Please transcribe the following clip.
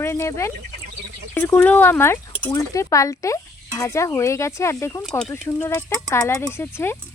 নেবেন। পনিরগুলোও আমার উল্টে পাল্টে ভাজা হয়ে গেছে। আর দেখুন কত সুন্দর একটা কালার এসেছে।